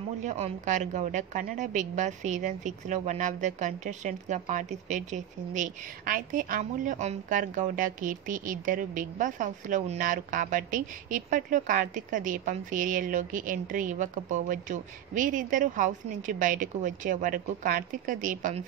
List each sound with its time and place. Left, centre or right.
0.2 s a woman's voice: right